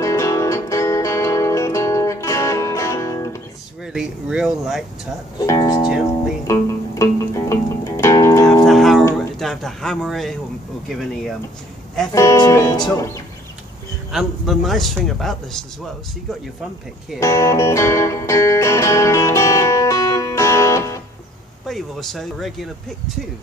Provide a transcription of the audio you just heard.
It's really real light touch, just gently. Don't have to hammer it or give any effort to it at all. And the nice thing about this as well, so you got your thumb pick here, but you've also a regular pick too.